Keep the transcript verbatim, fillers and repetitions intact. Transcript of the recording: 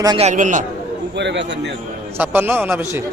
ভাঙ্গে আসবেন না? উপরে বেচার নিয়ে। ছাপ্পান্ন না বেশি?